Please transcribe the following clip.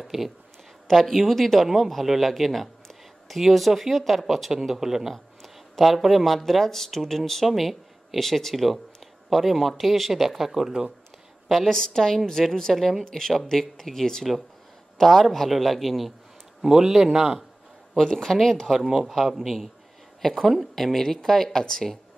থাকে। তার ইহুদি ধর্ম ভালো লাগে না, থিওসফিও তার পছন্দ হলো না। তারপরে মাদ্রাজ স্টুডেন্টস হোমে এসেছিল, পরে মঠে এসে দেখা করলো। প্যালেস্টাইন, জেরুজালেম এসব দেখতে গিয়েছিল, তার ভালো লাগেনি। বললে না, ওখানে ধর্মভাব নেই। এখন আমেরিকায় আছে।